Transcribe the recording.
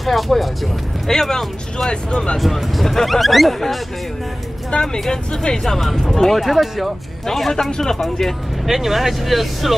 开下会啊，今晚。哎，要不然我们去住爱斯顿吧，是吗？可以，大家每个人自费一下嘛。我觉得行。然后回当初的房间。哎，你们还记不记得4楼？